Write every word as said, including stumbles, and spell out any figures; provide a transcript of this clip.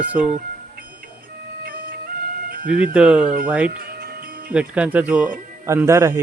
असो, विविध वाईट घटकांचा जो अंधार आहे.